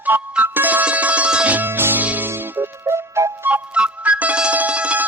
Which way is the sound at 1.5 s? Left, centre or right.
Right.